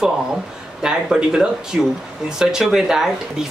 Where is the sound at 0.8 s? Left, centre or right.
Centre.